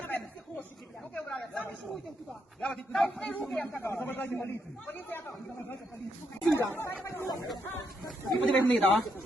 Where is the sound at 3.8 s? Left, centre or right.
Left.